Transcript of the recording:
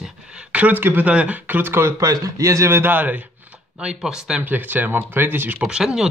Krótkie pytanie, krótka odpowiedź. Jedziemy dalej. No i po wstępie chciałem wam powiedzieć, iż poprzedni